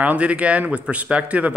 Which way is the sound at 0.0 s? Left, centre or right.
Right.